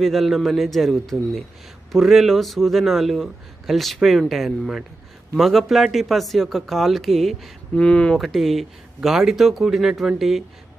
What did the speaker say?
విదలనం అనేది జరుగుతుంది. పుర్రెలో సూదనాలు కలిసిపోయి ఉంటాయన్నమాట. మగ ప్లాటిపస్ యొక్క కాలుకి ఒకటి గాడితో కూడినటువంటి